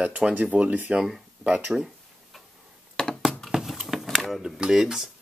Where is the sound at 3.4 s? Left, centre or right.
Centre.